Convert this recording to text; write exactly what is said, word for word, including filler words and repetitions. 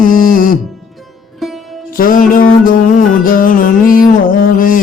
ચડ્યો ગૌધણની વારે.